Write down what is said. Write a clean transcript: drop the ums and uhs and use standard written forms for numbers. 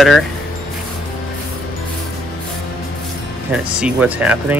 Better. Kind of see what's happening.